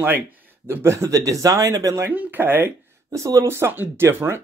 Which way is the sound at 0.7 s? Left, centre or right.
Right.